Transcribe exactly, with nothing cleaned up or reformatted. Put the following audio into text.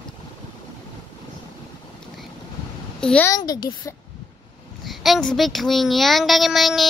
Learn the difference between young and.